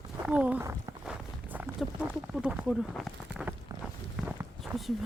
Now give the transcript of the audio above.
우와, 진짜 뽀독뽀독거려. 조심해.